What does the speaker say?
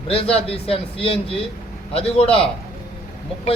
బ్రేజా తీశాను సిఎన్జి, అది కూడా 30.